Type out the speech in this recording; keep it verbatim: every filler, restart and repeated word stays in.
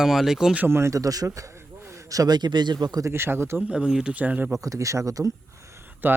আসসালামু আলাইকুম সম্মানিত দর্শক, সবাইকে পেজের পক্ষ থেকে স্বাগতম এবং ইউটিউব চ্যানেলের পক্ষ থেকে স্বাগতম। তো।